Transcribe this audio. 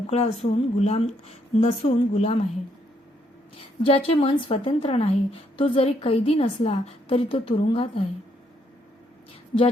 मोकळा असून गुलाम नसून गुलाम आहे. ज्याचे मन स्वतंत्र नाही, तो जरी कैदी नसला तरी तो तुरुंगात आहे.